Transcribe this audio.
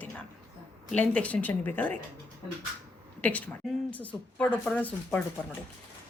ನಾನು length extension ಬೇಕಾದರೆ text ಮಾಡಿ. ಸೂಪರ್ ಡೂಪರ್ ಅಂದರೆ ಸೂಪರ್ ಡೂಪರ್ ನೋಡಿ.